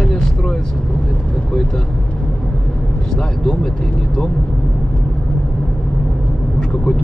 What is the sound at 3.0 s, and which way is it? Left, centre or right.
Vehicle, centre.